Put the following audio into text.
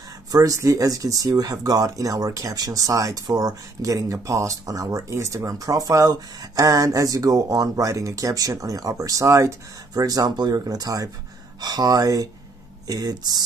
Firstly, as you can see, we have got in our caption side for getting a post on our Instagram profile, and as you go on writing a caption on your upper side, for example, you're gonna type "Hi, it's